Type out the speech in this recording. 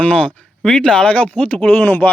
வீட்டில் அழகாக பூத்து குலுங்கணும்ப்பா.